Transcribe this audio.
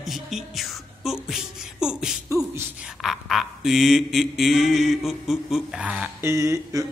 I, U, I, U, I, U, I, A, A, I, I, U, U, U, A, I, U.